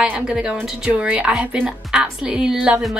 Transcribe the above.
I am going to go on to jewellery. I have been absolutely loving my